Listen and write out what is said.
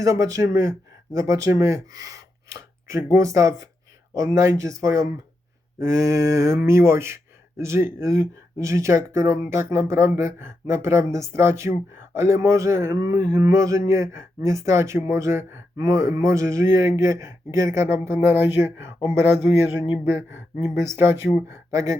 Zobaczymy, czy Gustaw odnajdzie swoją miłość życia, którą tak naprawdę stracił, ale może nie stracił, może żyje. Gierka nam to na razie obrazuje, że niby stracił, tak jak.